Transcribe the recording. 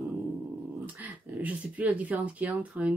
Je sais plus la différence qu'il y a entre une